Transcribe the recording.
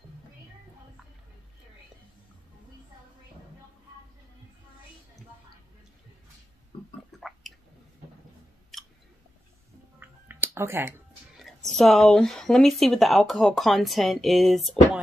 Okay, so let me see what the alcohol content is on.